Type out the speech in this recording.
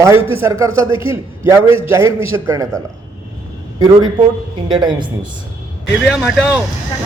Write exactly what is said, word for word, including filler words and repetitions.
महायुती सरकारचा देखील यावेळेस जाहीर निषेध करण्यात आला. Bureau report, India Times News. E V M हटाओ.